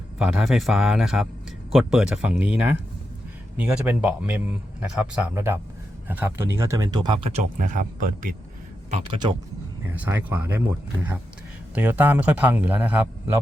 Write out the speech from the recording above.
ฝาท้ายไฟฟ้านะครับ กดเปิดจากฝั่งนี้นะ นี่ก็จะเป็นเบาะเมมนะครับ3ระดับนะครับ ตัวนี้ก็จะเป็นตัวพับกระจกนะครับ เปิดปิดปรับกระจกเนี่ยซ้ายขวาได้หมดนะครับโตโยต้าไม่ค่อยพังอยู่แล้วนะครับแล้ว